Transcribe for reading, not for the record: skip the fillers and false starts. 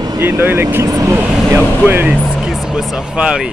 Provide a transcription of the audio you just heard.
Hii ndio ile Kisbo ya ukweli, Kisbo Safari.